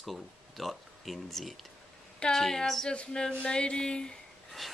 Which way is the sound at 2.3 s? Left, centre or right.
Centre.